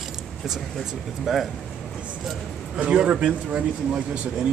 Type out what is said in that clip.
It's bad. Have you ever been through anything like this at any